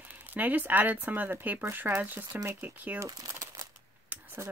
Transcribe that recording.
And I just added some of the paper shreds just to make it cute. So